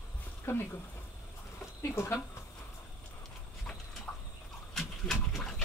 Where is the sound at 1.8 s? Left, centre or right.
Left.